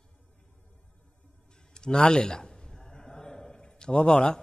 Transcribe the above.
နားလည်လားသဘောပေါက်လား။